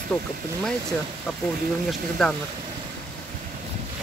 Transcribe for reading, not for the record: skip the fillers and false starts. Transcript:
Понимаете, по поводу ее внешних данных.